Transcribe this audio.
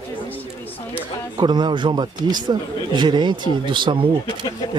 Coronel João Batista, gerente do SAMU.